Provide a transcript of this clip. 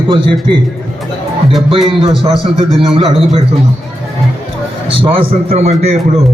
చెప్పి 78వ స్వాతంత్ర దినంలో అడుగు పెడుతున్నాం. స్వాతంత్రం అంటే ఇప్పుడు.